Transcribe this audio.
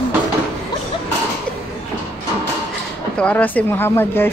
Ito ara si Muhammad, guys.